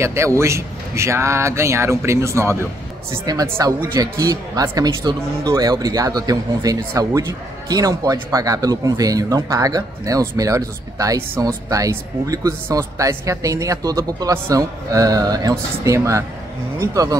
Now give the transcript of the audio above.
Até hoje já ganharam prêmios Nobel. Sistema de saúde aqui, basicamente todo mundo é obrigado a ter um convênio de saúde. Quem não pode pagar pelo convênio não paga, né? Os melhores hospitais são hospitais públicos e são hospitais que atendem a toda a população. É um sistema muito avançado.